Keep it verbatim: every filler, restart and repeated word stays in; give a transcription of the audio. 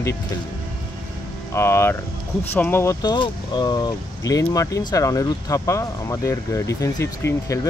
দীপ খেলবে। আর খুব সম্ভবত গ্লেন মার্টিন্স আর অনিরুদ্ধ থাপা আমাদের ডিফেন্সিভ স্ক্রিন খেলবে।